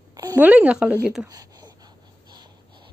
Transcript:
Boleh nggak kalau gitu?